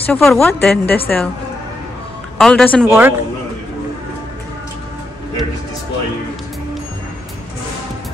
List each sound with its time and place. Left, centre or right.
0.0 s a woman's voice: centre
2.3 s a woman's voice: centre
2.8 s a man's voice: centre